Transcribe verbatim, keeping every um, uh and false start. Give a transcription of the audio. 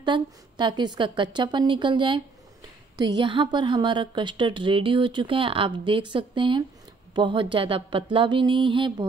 तक, ताकि इसका कच्चापन निकल जाए। तो यहाँ पर हमारा कस्टर्ड रेडी हो चुका है। आप देख सकते हैं बहुत ज़्यादा पतला भी नहीं है, बहुत।